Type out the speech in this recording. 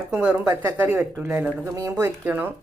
വെറും പച്ചക്കറി പറ്റൂലല്ലോ, നമുക്ക് മീൻ പൊരിക്കണം.